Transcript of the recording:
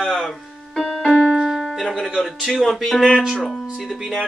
Then I'm going to go to 2 on B natural. See the B natural?